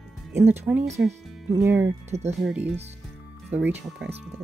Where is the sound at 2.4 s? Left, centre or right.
Centre.